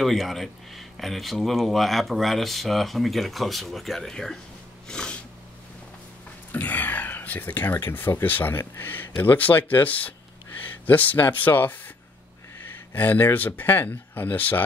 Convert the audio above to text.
On it, and it's a little apparatus. Let me get a closer look at it here. Yeah, see if the camera can focus on it. It looks like this. This snaps off, and there's a pen on this side.